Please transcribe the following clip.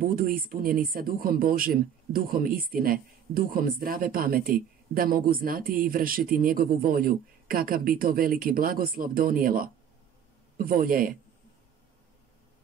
Budu ispunjeni sa Duhom Božjim, Duhom istine, Duhom zdrave pameti, da mogu znati i vršiti njegovu volju, kakav bi to veliki blagoslov donijelo. Volja je.